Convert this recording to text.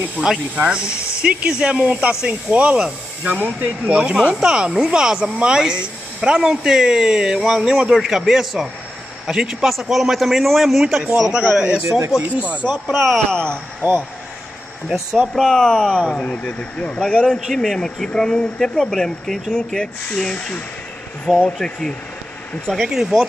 Por desencargo. Se quiser montar sem cola, já montei, pode montar, não vaza, mas pra não ter nenhuma dor de cabeça, ó, a gente passa cola, mas também não é muita cola, tá, galera? É só um pouquinho, só pra, ó, é só pra no dedo aqui, ó, pra garantir mesmo aqui, pra não ter problema, porque a gente não quer que o cliente volte aqui. A gente só quer que ele volte.